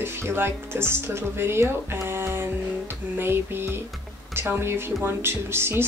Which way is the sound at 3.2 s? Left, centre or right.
Right.